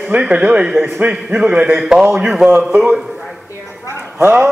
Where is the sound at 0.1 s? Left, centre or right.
Centre.